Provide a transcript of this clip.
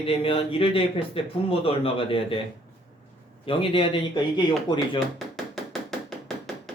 되면 1을 대입했을 때 분모도 얼마가 돼야 돼? 0이 돼야 되니까 이게 요 꼴이죠.